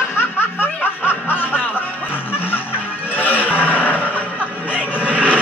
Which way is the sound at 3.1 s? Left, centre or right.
Left.